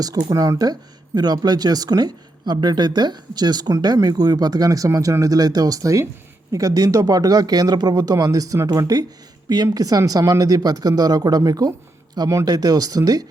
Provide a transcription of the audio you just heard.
చేసుకోకుండా ఉంటే మీరు అప్లై చేసుకుని అప్డేట్ అయితే చేసుకుంటే మీకు ఈ పథకానికి సంబంధించిన నిధులు అయితే వస్తాయి. ఇక దీంతో పాటుగా కేంద్ర ప్రభుత్వం అందిస్తున్నటువంటి PM Kisan Samman Nidhi పథకం ద్వారా కూడా మీకు అమౌంట్ అయితే వస్తుంది.